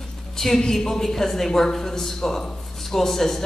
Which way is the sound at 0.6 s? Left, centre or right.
Centre.